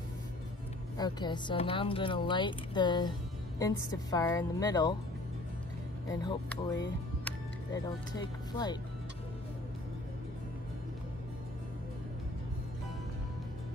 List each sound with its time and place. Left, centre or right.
0.9 s speech: centre
6.0 s speech: centre
7.2 s music: centre